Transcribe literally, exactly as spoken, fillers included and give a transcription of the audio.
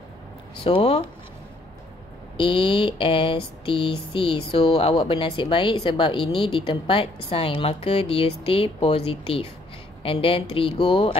So A S T C. So awak bernasib baik sebab ini di tempat sin, maka dia stay positif. And then trigo.